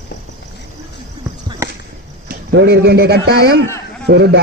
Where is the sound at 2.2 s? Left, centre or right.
Right.